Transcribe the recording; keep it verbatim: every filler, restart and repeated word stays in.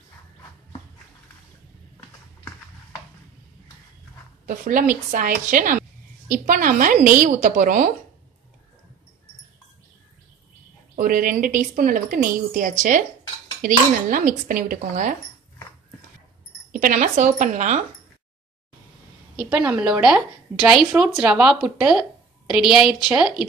இப்போ ஃபுல்லாக மிக்ஸ் ஆயிடுச்சு. நம்ம இப்போ நாம் நெய் ஊற்ற போகிறோம். ஒரு ரெண்டு டீஸ்பூன் அளவுக்கு நெய் ஊற்றியாச்சு. இதையும் நல்லா மிக்ஸ் பண்ணி விட்டுக்கோங்க. இப்போ நம்ம சர்வ் பண்ணலாம். இப்போ நம்மளோட dry fruits rava puttu ready ஆயிடுச்சு. இது.